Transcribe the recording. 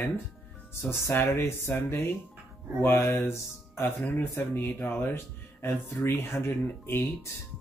So Saturday, Sunday was $378 and 308.